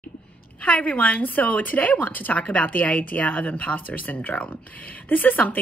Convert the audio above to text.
Hi everyone. So today I want to talk about the idea of imposter syndrome. This is something